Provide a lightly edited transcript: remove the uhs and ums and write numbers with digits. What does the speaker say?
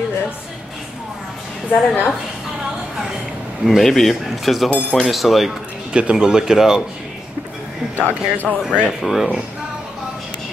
Do this. Is that enough? Maybe, because the whole point is to like get them to lick it out. Dog hair's all over it. Yeah, for real.